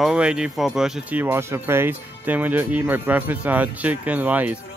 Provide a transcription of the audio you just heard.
All ready for brush your teeth, wash your face. Then when you eat my breakfast, I had chicken rice.